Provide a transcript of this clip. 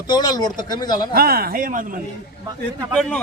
तेवढा लोड तर कमी झाला ना. हा, हे माझं म्हणणं. ते तिकडनं.